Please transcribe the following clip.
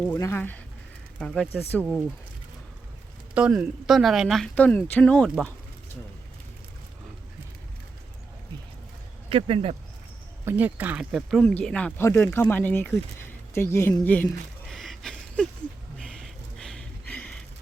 นะคะ เราก็จะสู่ ต้นอะไรนะ ต้นชะโนดบ่ ก็เป็นแบบ บรรยากาศแบบร่มเย็นนะพอเดินเข้ามาในนี้คือจะเย็นเย็น